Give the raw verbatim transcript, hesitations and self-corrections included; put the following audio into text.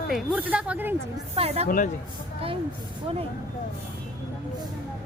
ते मूर्ती दाखवा की त्यांची, पाय दाखवा. कोणाची? काय यांची? कोण आहे?